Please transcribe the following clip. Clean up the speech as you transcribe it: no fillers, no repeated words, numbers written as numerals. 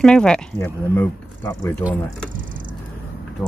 Move it. Yeah, but they move that way, don't they?